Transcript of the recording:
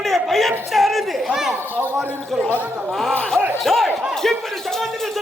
பயம் தருது. ஆமாம், அவ்வாறு இருக்கிறோம். இப்படி.